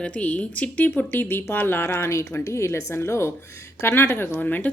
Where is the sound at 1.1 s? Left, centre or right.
Left.